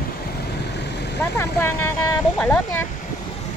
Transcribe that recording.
Bác tham quan bún bò lốp nha.